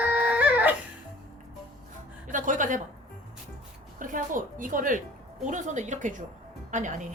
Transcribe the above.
일단 거기까지 해봐. 그렇게 하고 이거를 오른손을 이렇게 줘. 아니 아니.